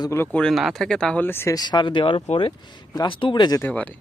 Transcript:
কাজগুলো করে না থাকে তাহলে শেষ সার দেওয়ার পরে গাছ তুবড়ে যেতে পারে।